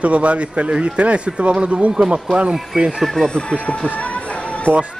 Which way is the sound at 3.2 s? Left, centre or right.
Left.